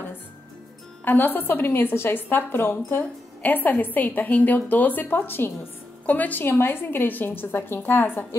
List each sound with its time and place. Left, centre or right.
1.0 s a woman's voice: left
3.0 s a woman's voice: left
6.0 s a woman's voice: left
6.4 s a woman's voice: left